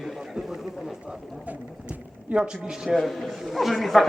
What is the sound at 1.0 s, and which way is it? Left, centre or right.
Speech, right.